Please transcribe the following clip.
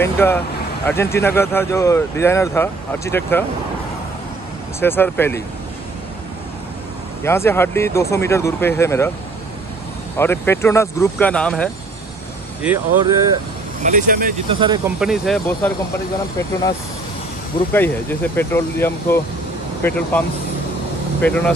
इनका अर्जेंटीना का था जो डिज़ाइनर था, आर्किटेक्ट था, सेसर पेली। यहाँ से हार्डली 200 मीटर दूर पे है मेरा। और पेट्रोनास ग्रुप का नाम है ये। और मलेशिया में जितने सारे कंपनीज है, बहुत सारे कंपनीज का नाम पेट्रोनास ग्रुप का ही है। जैसे पेट्रोलियम को पेट्रोल पंप, Petronas.